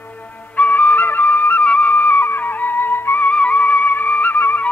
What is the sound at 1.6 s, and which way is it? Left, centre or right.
Music, left.